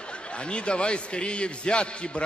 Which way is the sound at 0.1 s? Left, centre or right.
Left.